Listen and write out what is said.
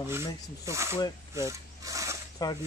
He makes them so quick that it's hard to